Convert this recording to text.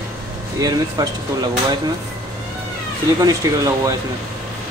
Air mix first soul लगा हुआ है इसमें, सिलिकॉन स्टिकर लगा हुआ है इसमें।